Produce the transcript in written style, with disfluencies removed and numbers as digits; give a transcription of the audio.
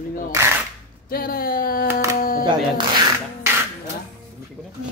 Tara! Magkano yan? Ha?